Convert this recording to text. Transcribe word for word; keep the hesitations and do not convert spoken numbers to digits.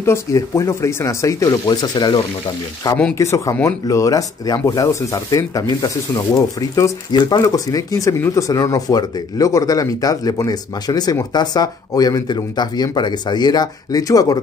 Y después lo freís en aceite o lo podés hacer al horno también. Jamón, queso, jamón, lo dorás de ambos lados en sartén, también te haces unos huevos fritos y el pan lo cociné quince minutos en horno fuerte. Lo corté a la mitad, le pones mayonesa y mostaza, obviamente lo untás bien para que se adhiera, lechuga cortada.